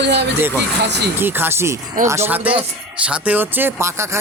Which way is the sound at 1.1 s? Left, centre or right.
Right.